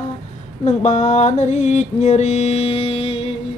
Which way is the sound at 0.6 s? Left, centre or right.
Left.